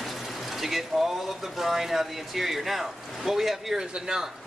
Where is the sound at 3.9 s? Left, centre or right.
Centre.